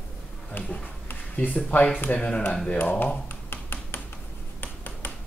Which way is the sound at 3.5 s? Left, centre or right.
Left.